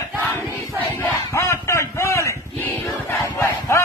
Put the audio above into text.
ဘာတိုက်ပွဲလဲ။ ပြည်သူတိုက်ပွဲ။ ဘာ